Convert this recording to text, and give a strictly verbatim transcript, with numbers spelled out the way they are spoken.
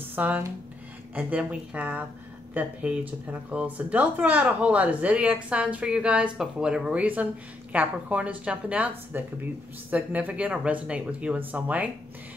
Sun, and then we have the Page of Pentacles. And don't throw out a whole lot of zodiac signs for you guys, but for whatever reason, Capricorn is jumping out, so that could be significant or resonate with you in some way.